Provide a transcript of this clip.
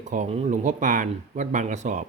ของหลวงพ่อปานวัดบางกระสอบ